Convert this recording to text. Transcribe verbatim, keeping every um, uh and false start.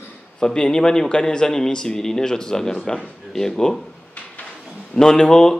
Fabien, niba nibuka neza ni iminsi ibiri, n'ejo tuzagaruka. Yego. Noneho.